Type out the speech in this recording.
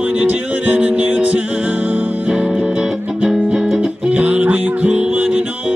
When you're dealing in a new town. Gotta be cool when you know.